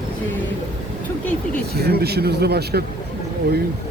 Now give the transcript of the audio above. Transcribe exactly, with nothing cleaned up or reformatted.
Ee, çok keyifli geçiyor. Sizin dışınızda başka oyun.